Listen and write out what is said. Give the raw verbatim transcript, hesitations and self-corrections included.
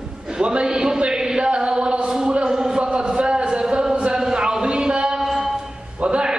ومن يطع الله ورسوله فقد فاز فوزا عظيما. وبعد.